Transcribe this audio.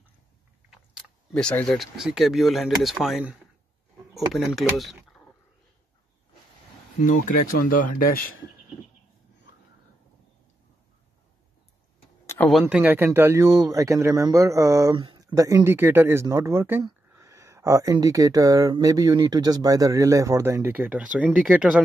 Besides that, see, cabiole handle is fine, open and close, no cracks on the dash. One thing I can tell you, I can remember, the indicator is not working. Indicator, maybe you need to just buy the relay for the indicator. So indicators are